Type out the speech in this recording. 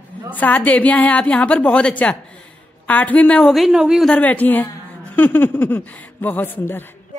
7 देवियां हैं आप यहाँ पर, बहुत अच्छा। 8वीं में हो गई, 9वीं उधर बैठी हैं। बहुत सुंदर।